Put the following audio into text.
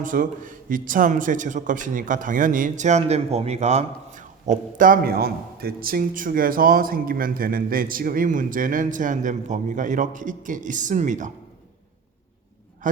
함수, 2차 함수의 최소값이니까 당연히 제한된 범위가 없다면 대칭축에서 생기면 되는데 지금 이 문제는 제한된 범위가 이렇게 있긴 있습니다.